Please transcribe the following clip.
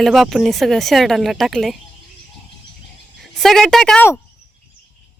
बापूंनी सगळं शर्टांना टाकलंय. सगळं टाकाव.